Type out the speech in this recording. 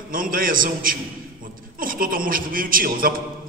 Ну, да я заучу. Вот. Ну, кто-то, может, выучил.